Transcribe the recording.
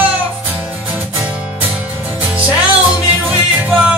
Tell me we both.